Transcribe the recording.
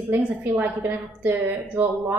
Siblings, I feel like you're going to have to draw a